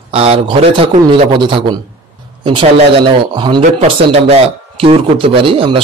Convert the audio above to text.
আর ঘরে থাকুন, নিরাপদে থাকুন। ইনশাআল্লাহ যেন 100% আমরা কিউর করতে পারি, আমরা।